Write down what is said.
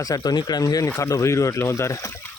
આ સાઈડ તો નીકળે એમ છે ને, ખાડો ભર્યો એટલે વધારે.